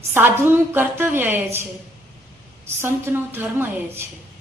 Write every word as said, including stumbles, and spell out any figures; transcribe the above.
સાધુનું કર્તવ્ય એ છે, સંતનો ધર્મ એ છે.